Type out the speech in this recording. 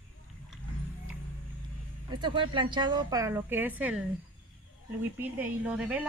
Este fue el planchado para lo que es el huipil de hilo de vela.